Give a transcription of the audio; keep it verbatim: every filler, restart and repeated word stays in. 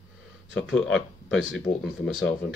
So I put, I basically bought them for myself and